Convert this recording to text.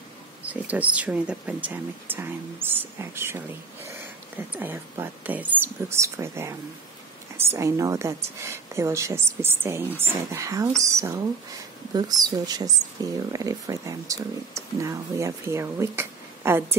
So it was during the pandemic times actually that I have bought these books for them, as I know that they will just be staying inside the house, so books will just be ready for them to read. Now we have here week.